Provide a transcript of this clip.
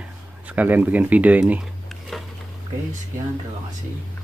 Sekalian bikin video ini. Oke, sekian, terima kasih.